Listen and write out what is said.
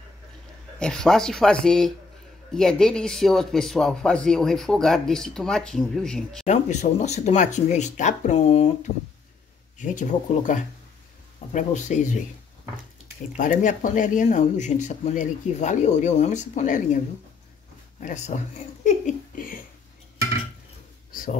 É fácil de fazer e é delicioso, pessoal, fazer o refogado desse tomatinho, viu, gente? Então, pessoal, o nosso tomatinho já está pronto. Gente, eu vou colocar, ó, pra vocês verem. Repara minha panelinha não, viu, gente? Essa panelinha aqui vale ouro. Eu amo essa panelinha, viu? Olha só. Só.